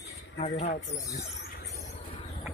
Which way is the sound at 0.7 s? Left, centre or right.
Left.